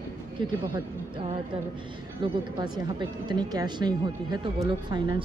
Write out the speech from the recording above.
क्योंकि बहुत ज़्यादातर लोगों के पास यहाँ पे इतनी कैश नहीं होती है, तो वो लोग फाइनेंस।